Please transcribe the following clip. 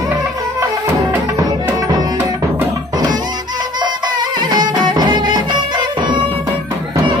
(no speech)